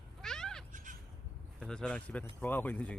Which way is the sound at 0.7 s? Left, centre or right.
Right.